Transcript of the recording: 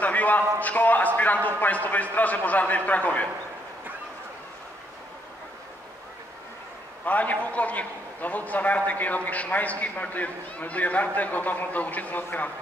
Przedstawiła Szkoła Aspirantów Państwowej Straży Pożarnej w Krakowie. Panie pułkowniku, dowódca warty kierownik Szymański melduje wartę gotową do uroczystej odprawy.